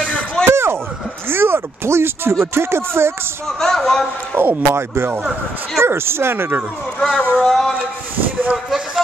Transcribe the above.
Bill, you got a police to a ticket fix? Oh my, Bill, you're a senator. Drive around and need to have a ticket.